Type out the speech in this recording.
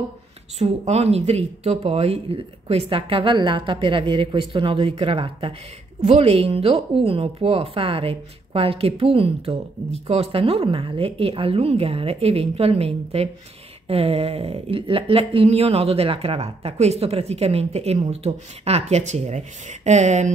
Su ogni dritto poi questa accavallata per avere questo nodo di cravatta. Volendo uno può fare qualche punto di costa normale e allungare eventualmente il mio nodo della cravatta. Questo praticamente è molto a piacere.